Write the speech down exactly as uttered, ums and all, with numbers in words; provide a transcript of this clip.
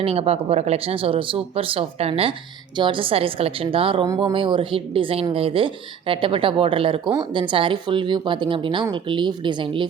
நீங்கள் பார்க்க போகிற கலெக்ஷன்ஸ் ஒரு சூப்பர் சாஃப்டான ஜார்ஜட் சாரீஸ் கலெக்ஷன் தான். ரொம்பவுமே ஒரு ஹிட் டிசைனுங்க இது. ரெட்டப்பட்டா பார்டரில் இருக்கும். தென் சாரீ ஃபுல் வியூ பார்த்தீங்க அப்படின்னா உங்களுக்கு leaf design, leaf.